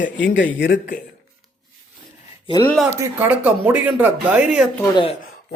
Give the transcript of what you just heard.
இங்க இருக்கு. எல்லாத்தையும் கடக்க முடிகின்ற தைரியத்தோட.